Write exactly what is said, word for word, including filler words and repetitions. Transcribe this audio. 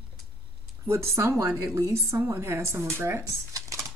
With someone, at least. Someone has some regrets.